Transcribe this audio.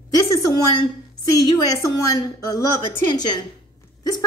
This is someone, see you as someone love attention. This